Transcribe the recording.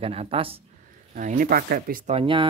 Bagian atas. Nah, ini pakai pistonnya.